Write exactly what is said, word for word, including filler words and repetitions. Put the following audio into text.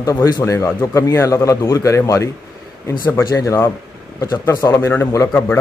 तो वही सुनेगा। जो कमियां अल्लाह ताला दूर करे हमारी, इनसे बचें जनाब। पचहत्तर सालों में इन्होंने मुल्क का बेड़ा।